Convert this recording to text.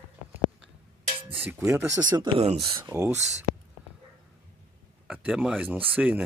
De 50 a 60 anos, ou até mais, não sei, né?